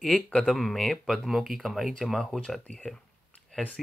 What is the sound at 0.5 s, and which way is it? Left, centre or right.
Speech, centre.